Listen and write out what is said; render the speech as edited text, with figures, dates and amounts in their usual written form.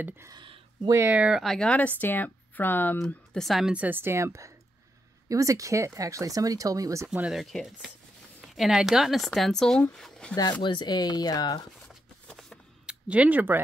Where I got a stamp from the Simon Says Stamp. It was a kit, actually. Somebody told me it was one of their kits. And I'd gotten a stencil that was a gingerbread.